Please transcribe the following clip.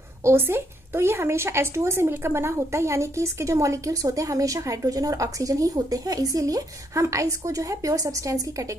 O से। तो ये हमेशा H2O से मिलकर बना होता है, यानी कि इसके जो मॉलिक्यूल्स होते हैं हमेशा हाइड्रोजन और ऑक्सीजन ही होते हैं। इसीलिए हम आइस को जो है प्योर सब्सटेंस की कैटेगरी।